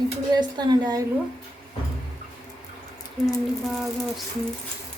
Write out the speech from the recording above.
ఇప్పుడు వేస్తానండి ఆయిల్. చూడండి బాగా వస్తుంది.